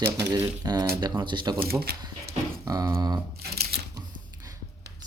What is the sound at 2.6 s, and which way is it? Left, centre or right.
Speech, right.